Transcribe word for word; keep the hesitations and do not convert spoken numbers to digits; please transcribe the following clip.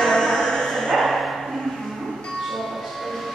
Себе? Угу. Жопочкой.